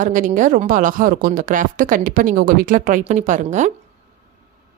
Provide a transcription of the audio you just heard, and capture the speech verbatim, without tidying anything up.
பாருங்கள், நீங்கள் ரொம்ப அழகாக இருக்கும் இந்த கிராஃப்ட்டு. கண்டிப்பாக நீங்கள் உங்கள் வீட்டில் ட்ரை பண்ணி பாருங்கள்.